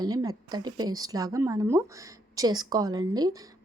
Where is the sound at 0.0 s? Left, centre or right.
Centre.